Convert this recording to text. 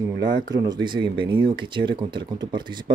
Simulacro nos dice bienvenido, qué chévere contar con tu participación.